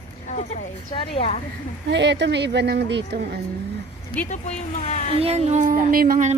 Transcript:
Okay, sorry ah. Ay, eto may iba nang ditong ano. Dito po yung mga Ayan oh, may mga.